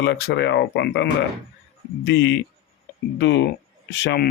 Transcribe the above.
ಅಕ್ಷರ ಯಾವಪ್ಪ ಅಂತಂದ್ರೆ ದ, ದು, ಶಂ.